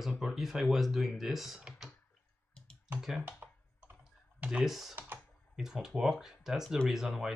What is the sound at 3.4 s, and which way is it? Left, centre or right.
Computer keyboard, right.